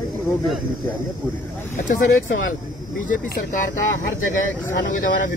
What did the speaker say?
वो भी अपनी तैयारियां पूरी करें। अच्छा सर, एक सवाल, बीजेपी सरकार का हर जगह किसानों के द्वारा।